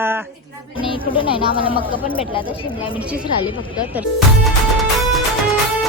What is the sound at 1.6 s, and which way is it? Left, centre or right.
Speech, centre.